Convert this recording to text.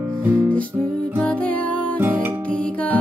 Sest nüüd ma tean, et iga.